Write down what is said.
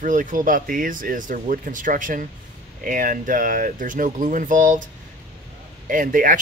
Really cool about these is their wood construction, and there's no glue involved, and they actually